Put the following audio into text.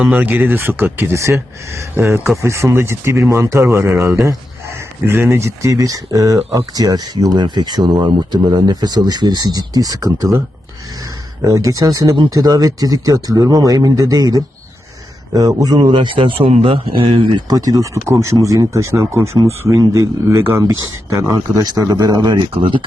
Gerede sokak kedisi. Kafasında ciddi bir mantar var herhalde. Üzerine ciddi bir akciğer yolu enfeksiyonu var muhtemelen. Nefes alışverişi ciddi sıkıntılı. Geçen sene bunu tedavi ettirdik diye hatırlıyorum ama emin de değilim. Uzun uğraşlar sonunda Pati dostu komşumuz, yeni taşınan komşumuz Windy Vegan Beach'ten arkadaşlarla beraber yakaladık.